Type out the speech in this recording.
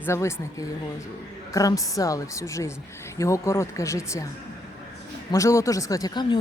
Зависники його крамсали всю жизнь, його коротке життя. Можливо, теж сказати, яка в нього.